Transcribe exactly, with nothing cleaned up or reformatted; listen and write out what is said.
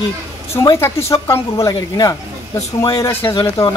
সময় থাকতে সব কাম করবো লাগে আর কি না। তো সময় এরা শেষ হলে তো।